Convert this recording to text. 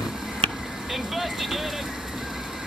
Investigating.